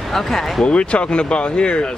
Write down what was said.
Okay. What we're talking about here.